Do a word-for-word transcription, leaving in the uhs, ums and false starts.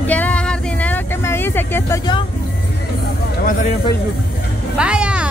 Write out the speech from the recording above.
Quiere dejar dinero que me avise, aquí estoy yo. Ya va a salir en Facebook. Vaya.